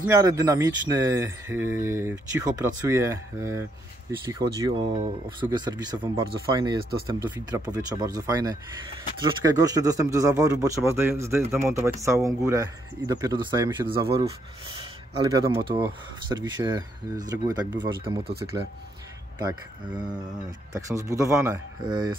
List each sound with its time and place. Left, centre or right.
0.0 s speech: centre
15.3 s speech: centre
19.3 s speech: centre